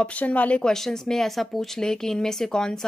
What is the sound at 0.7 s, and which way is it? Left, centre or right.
Speech, centre.